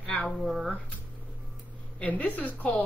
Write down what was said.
And this is called